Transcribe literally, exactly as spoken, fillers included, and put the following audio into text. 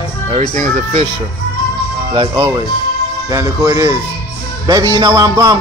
Everything is official, like always. Then look who it is. Baby, you know where I'm going.